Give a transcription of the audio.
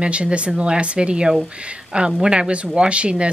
Mentioned this in the last video. When I was washing this,